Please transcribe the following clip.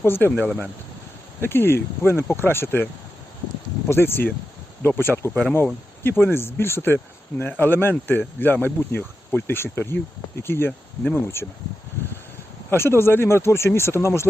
Позитивний елемент, який повинен покращити позиції до початку перемовин, який повинен збільшити елементи для майбутніх політичних торгів, які є неминучими. А щодо взагалі миротворчої місії, то вона, можливо,